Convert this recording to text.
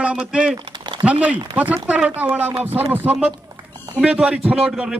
मध्ये झन्डै 75वटा वडामा सर्वसम्मत उम्मेदवारी छनौट गर्ने।